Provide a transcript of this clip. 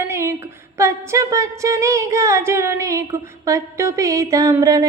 నీకు, పచ్చ పచ్చని గాజులు నీకు, పట్టు పీతాంబ్రల.